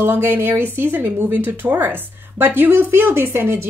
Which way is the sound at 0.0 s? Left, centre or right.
Right.